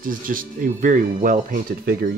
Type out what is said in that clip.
This is just a very well painted figure.